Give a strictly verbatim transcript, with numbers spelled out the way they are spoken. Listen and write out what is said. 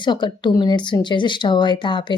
ఒక two minutes ఉంచేసి stove అయితే ఆపేసి.